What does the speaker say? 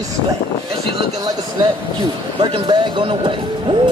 And she looking like a snap cute. Birkin bag on the way.